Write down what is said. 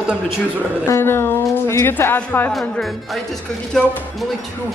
Them to choose whatever they want. I know. You get to add 500. I eat this cookie dough. I'm only 200.